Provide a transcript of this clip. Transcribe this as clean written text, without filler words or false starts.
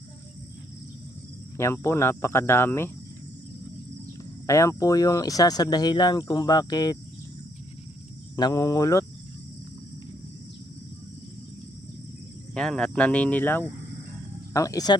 Yan po, napakadami. Ayan po yung isa sa dahilan kung bakit nangungulot. Yan, at naninilaw. Ang isa